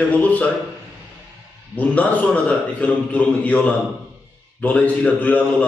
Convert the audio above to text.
Olursak bundan sonra da ekonomik durumu iyi olan, dolayısıyla duyarlı olan